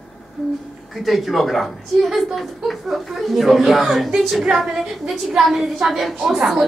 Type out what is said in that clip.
Câte kilograme? Ce e asta, domn profesor? Kilograme. Decigramele, deci avem 100.